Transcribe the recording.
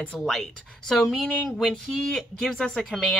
It's light. So meaning when he gives us a command,